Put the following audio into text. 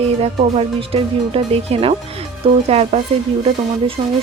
এই দেখো ওভারব্রিজটার ভিউটা দেখে নাও। তো চারপাশের ভিউটা তোমাদের সঙ্গে।